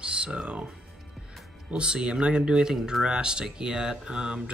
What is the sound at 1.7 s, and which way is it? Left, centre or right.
Speech, centre.